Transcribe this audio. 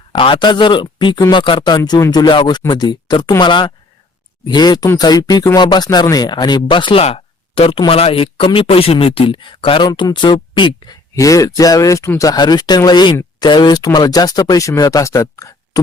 आता जर पीक विमा करता जून, जुलै, ऑगस्ट मध्ये तर तुम्हाला हे तुमचा पीक विमा बसणार नाही आणि बसला तर तुम्हाला हे कमी पैसे मिळतील, कारण तुमचं पीक हे ज्यावेळेस तुमचं हार्वेस्टिंगला येईल त्यावेळेस तुम्हाला जास्त पैसे मिळत असतात.